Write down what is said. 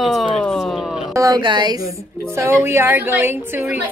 Hello guys. So we are going to